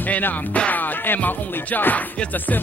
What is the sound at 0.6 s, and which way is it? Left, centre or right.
Music, left.